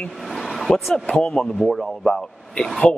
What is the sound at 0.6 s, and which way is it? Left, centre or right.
Speech, centre.